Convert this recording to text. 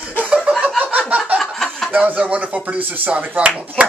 That was our wonderful producer, Sonic. Round of applause.